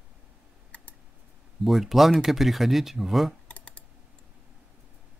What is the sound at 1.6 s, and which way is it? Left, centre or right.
Speech, centre.